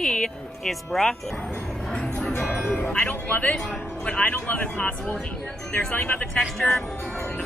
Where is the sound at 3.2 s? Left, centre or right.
Left.